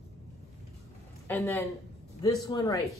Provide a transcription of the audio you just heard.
And then this one right